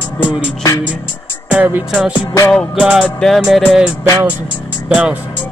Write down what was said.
Booty Judy. Every time she walk, goddamn, that ass bouncing, bouncing.